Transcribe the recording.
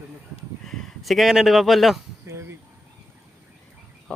Chicken എങ്ങനെയുണ്ട്? കുഴപ്പമില്ലോ.